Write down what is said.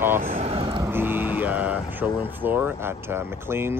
Off the showroom floor at McLean's.